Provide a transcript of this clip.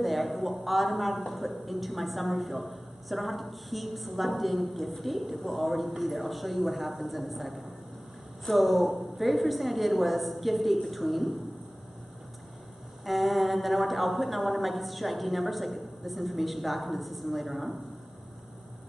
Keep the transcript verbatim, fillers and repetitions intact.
There, it will automatically put into my summary field. So I don't have to keep selecting gift date, it will already be there. I'll show you what happens in a second. So very first thing I did was gift date between. And then I went to output and I wanted my constituent I D number so I get this information back into the system later on.